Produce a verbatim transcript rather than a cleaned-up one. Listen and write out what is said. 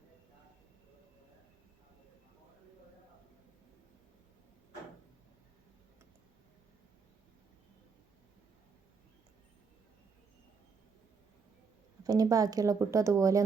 അപ്പം ഇനി ബാക്കിയുള്ള പുട്ടും അതുപോലെ.